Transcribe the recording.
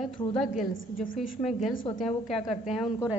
Through the gills. जो fish में gills होते हैं वो क्या करते हैं, उनको।